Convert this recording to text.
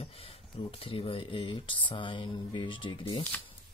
√3/8 sine 20 degree.